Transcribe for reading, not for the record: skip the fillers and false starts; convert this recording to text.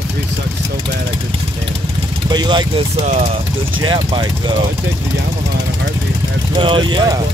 Three sucks so bad I couldn't stand it. But you like this Jap bike though? I take the Yamaha in a heartbeat. Absolutely. Hell yeah.